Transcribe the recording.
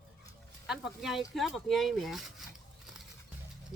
อันบักใหญ่เครือบักใหญ่แหม